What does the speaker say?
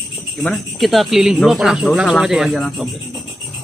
Gimana? Kita keliling dulu apa langsung aja ya? Langsung.